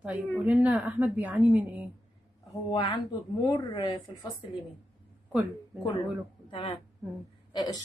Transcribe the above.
طيب قولي لنا أحمد بيعاني من إيه؟ هو عنده ضمور في الفص اليمين. كله من كله. أوله. تمام. مم.